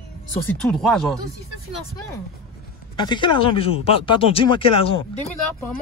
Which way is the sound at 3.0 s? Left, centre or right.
Centre.